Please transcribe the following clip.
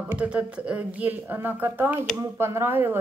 Вот этот гель на кота, ему понравилось.